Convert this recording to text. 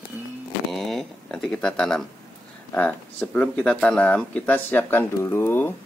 Ini nanti kita tanam. Nah, sebelum kita tanam, kita siapkan dulu.